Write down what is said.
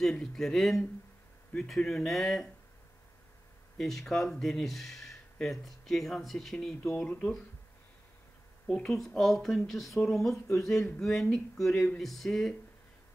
Özelliklerin bütününe eşkal denir. Evet, Ceyhan seçeneği doğrudur. 36. Sorumuz özel güvenlik görevlisi.